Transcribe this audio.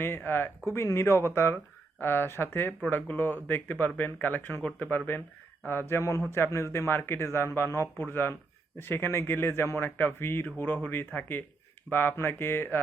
খুবই নীরবতার সাথে প্রোডাক্টগুলো দেখতে পারবেন, কালেকশন করতে পারবেন। যেমন হচ্ছে আপনি যদি মার্কেটে যান বা নবপুর যান, সেখানে গেলে যেমন একটা ভিড় হুড়োহুড়ি থাকে বা আপনাকে